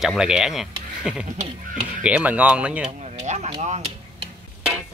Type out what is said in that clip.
Trọng là rẻ nha. Rẻ mà ngon đó nha. Rẻ mà ngon.